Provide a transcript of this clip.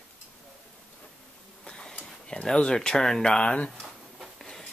And those are turned on.